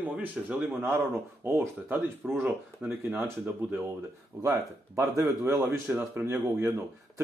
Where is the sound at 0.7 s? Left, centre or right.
Right.